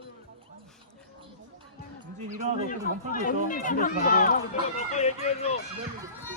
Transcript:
은진 일어나서 계속 몸 풀고 있어. 앉아있지 말고.